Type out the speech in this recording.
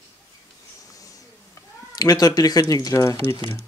Это переходник для ниппеля.